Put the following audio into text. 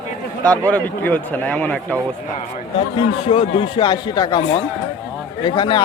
তারপরে বিক্রি হচ্ছে না, এমন একটা অবস্থা। তা 300 280 টাকা মন। এখানে।